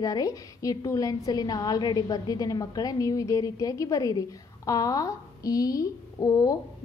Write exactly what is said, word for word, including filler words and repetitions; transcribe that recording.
ಈ ಟೂ ಲೈನ್ಸಲ್ಲಿ ನಾನು ಆಲ್ರೆಡಿ ಬರೆದಿದ್ದೇನೆ ಮಕ್ಕಳೇ, ನೀವು ಇದೇ ರೀತಿಯಾಗಿ ಬರೀರಿ. ಆ, ಇ, ಓ.